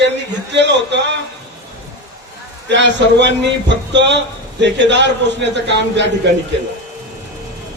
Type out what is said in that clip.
यांनी घेतलेलं होतं, त्या सर्वांनी फक्त ठेकेदार पोचण्याचं काम त्या ठिकाणी केलं.